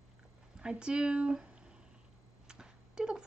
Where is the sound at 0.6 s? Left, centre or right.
Centre.